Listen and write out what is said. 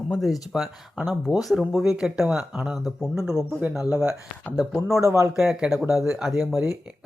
சம்மதிச்சுப்பேன். ஆனால் போஸ் ரொம்பவே கெட்டவன், ஆனால் அந்த பொண்ணு ரொம்பவே நல்லவ. அந்த பொண்ணோட வாழ்க்கை கெடக்கூடாது. அதே மாதிரி.